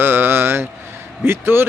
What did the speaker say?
ভিতরে।